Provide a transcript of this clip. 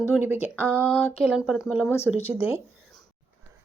दोन्हीपैकी आ केला आणि परत मला मसुरीची दे.